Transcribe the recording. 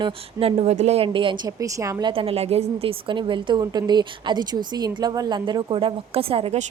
నన్ను వదిలేయండి అని చెప్పి శ్యామల తన లగేజ్ని తీసుకొని వెళ్తూ ఉంటుంది. అది చూసి ఇంట్లో వాళ్ళందరూ కూడా ఒక్కసారిగా.